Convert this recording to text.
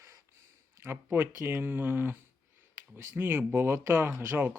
А потім сніг, болота, жалко.